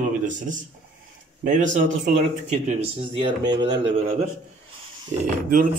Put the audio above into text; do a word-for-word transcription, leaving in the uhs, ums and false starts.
Yapabilirsiniz. Meyve salatası olarak tüketebilirsiniz diğer meyvelerle beraber. E, görüntüsü